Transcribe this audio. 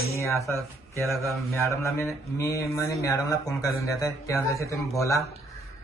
मी असं केलं का मॅडमला, मी मी म्हणे मॅडमला फोन करून देत आहे, त्यांच्याशी तुम्ही बोला.